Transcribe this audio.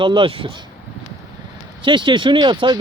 Allah'a şükür. Keşke şunu yapsaydı.